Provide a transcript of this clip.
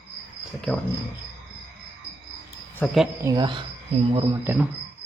ಸೊಕೆ, ಒಂದು ನಿಮಿಷ. ಸೊಕೆ, ಈಗ ಈ ಮೂರು ಮೊಟ್ಟೆನೂ.